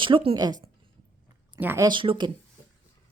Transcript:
Schlucken es. Ja, erst schlucken.